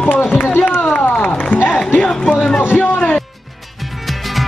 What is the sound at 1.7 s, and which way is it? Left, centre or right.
Music, left.